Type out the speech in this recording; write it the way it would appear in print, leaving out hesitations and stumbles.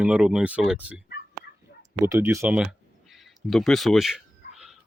Народної селекції. Бо тоді саме дописувач.